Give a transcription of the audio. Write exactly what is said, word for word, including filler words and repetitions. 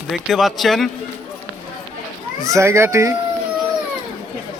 দেখতে পাচ্ছেন জায়গাটি।